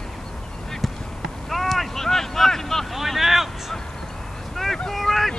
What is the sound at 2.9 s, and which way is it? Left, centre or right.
Vehicle, centre.